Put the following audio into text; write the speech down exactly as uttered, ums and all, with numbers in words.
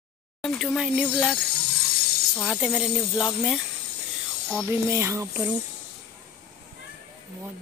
Welcome to my new vlog. स्वागत है मेरे न्यू ब्लॉग में। अभी मैं यहाँ पर हूँ, बहुत।